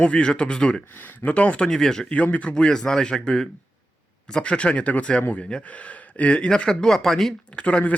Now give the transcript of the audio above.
Mówi, że to bzdury. No to on w to nie wierzy i on mi próbuje znaleźć jakby zaprzeczenie tego, co ja mówię, nie? I na przykład była pani, która mi